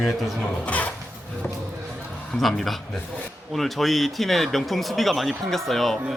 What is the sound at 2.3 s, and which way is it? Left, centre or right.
Speech, centre.